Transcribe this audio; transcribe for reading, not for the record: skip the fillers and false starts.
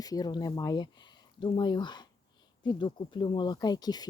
Кефіру немає. Думаю, піду куплю молока і кефіру.